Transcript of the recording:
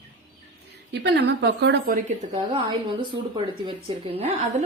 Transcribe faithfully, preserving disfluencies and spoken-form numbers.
இப்போ நம்ம பக்கோடா பொரிக்கிறதுக்காக ஆயில் வந்து சூடுபடுத்தி வச்சிருக்குங்க. அதில்.